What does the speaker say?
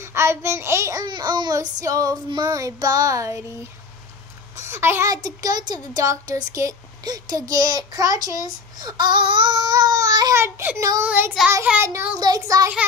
I've been eating almost all of my body. I had to go to the doctor's to get crutches. Oh, I had no legs, I had no legs, I had